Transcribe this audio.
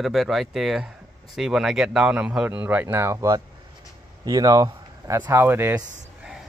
Little bit right there. See, when I get down, I'm hurting right now, but you know, that's how it is.